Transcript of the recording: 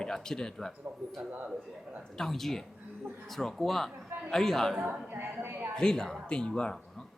ဖြစ်တဲ့အတွက် တောင်ကြီးရယ်ဆိုတော့ကိုကအဲ့ဒီဟာကိုလေ့လာသင်ယူရတာပေါ့နော်။